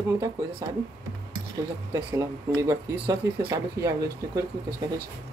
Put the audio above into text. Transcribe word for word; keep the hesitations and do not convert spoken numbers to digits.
Muita coisa, sabe? As coisas acontecendo comigo aqui, só que você sabe que às vezes tem coisa que a gente.